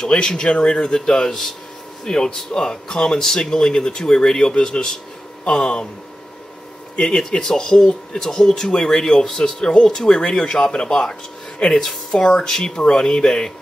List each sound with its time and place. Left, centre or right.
0.1 s speech: left
7.0 s speech: left
9.4 s speech: left